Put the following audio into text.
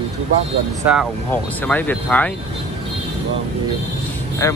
Chú bác gần xa ủng hộ xe máy Việt Thái. Vâng, thì em.